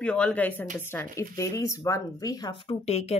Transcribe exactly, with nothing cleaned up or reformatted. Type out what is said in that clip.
You all guys understand. If there is one, we have to take an